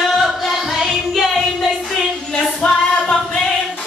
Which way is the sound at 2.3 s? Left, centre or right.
Left.